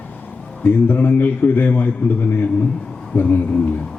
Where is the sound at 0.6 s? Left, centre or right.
Left.